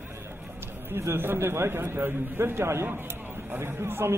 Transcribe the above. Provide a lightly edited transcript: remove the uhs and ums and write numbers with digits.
Fils de Sunday Break, hein, qui a eu une belle carrière, avec plus de 100 000.